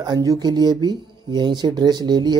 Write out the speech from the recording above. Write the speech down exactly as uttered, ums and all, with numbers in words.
अंजू के लिए भी यहीं से ड्रेस ले ली है।